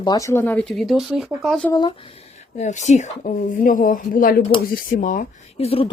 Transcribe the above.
Бачила, навіть у відео своїх показувала. Всіх в нього була любов зі всіма, і з.